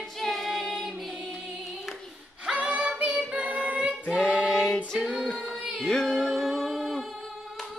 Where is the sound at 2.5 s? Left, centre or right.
Right.